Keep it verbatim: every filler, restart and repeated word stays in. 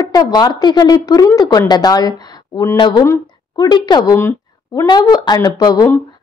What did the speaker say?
வார்த்தைகளை புரிந்து கொண்டதால் உண்ணவும் குடிக்கவும் உணவு அனுப்பவும்.